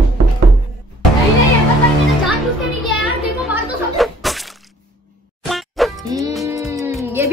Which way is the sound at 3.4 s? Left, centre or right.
Centre.